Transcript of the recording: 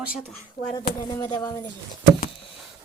Rovaşata. Bu arada deneme devam edecek.